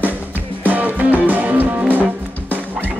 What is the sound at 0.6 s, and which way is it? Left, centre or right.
Music, right.